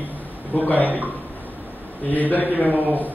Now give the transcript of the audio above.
Book అయింది. ఈ ఇద్దరికి మేము.